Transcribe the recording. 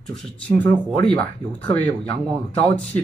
就是青春活力吧，特别有阳光、有朝气。